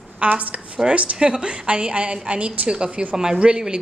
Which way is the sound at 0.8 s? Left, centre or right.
Right.